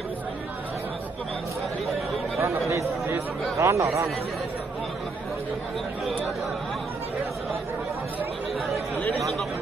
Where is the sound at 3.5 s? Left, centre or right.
Right.